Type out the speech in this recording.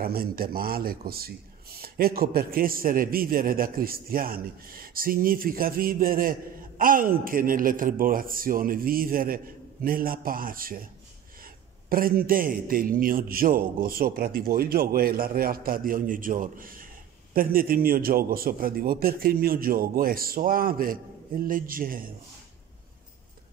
Veramente male così. Ecco perché vivere da cristiani significa vivere anche nelle tribolazioni, vivere nella pace. Prendete il mio giogo sopra di voi. Il giogo è la realtà di ogni giorno. Prendete il mio giogo sopra di voi perché il mio giogo è soave e leggero.